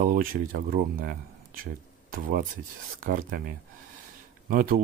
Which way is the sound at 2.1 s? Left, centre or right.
Right.